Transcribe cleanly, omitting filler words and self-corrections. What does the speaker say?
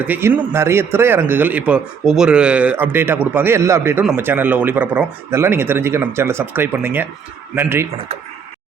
இன்னும் நிறைய திரையரங்குகள் இப்போ ஒவ்வொரு அப்டேட்டாக கொடுப்பாங்க. எல்லா அப்டேட்டும் நம்ம சேனலில் ஒளிபரப்புகிறோம். இதெல்லாம் நீங்கள் தெரிஞ்சுக்க நம்ம சேனலை சப்ஸ்கிரைப் பண்ணுங்க. நன்றி, வணக்கம்.